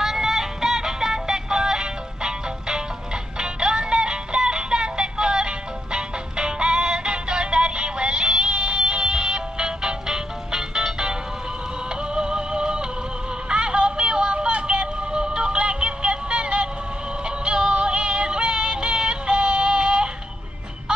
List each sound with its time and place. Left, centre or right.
0.0 s music: centre; by 20.1 s right